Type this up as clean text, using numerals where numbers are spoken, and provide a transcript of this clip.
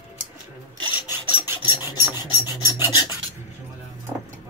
Ano? Mga kalibutan kasama niya. Hindi siya malaman.